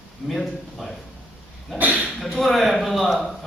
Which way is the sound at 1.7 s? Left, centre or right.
Right.